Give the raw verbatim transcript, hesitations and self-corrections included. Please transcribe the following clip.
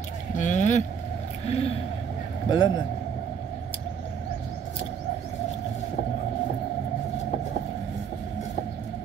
อืม เบอร์เริ่มเลย